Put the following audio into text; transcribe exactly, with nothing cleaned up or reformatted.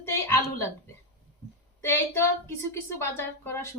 আলু লাগবে। তো এই তো কিছু কিছু বাজার করা।